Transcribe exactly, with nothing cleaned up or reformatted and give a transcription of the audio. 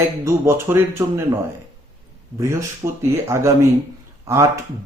এক দু বছরের জন্য নয়, বৃহস্পতি আগামী আট।